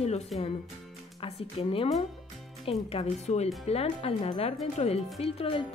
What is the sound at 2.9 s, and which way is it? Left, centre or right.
Speech, left.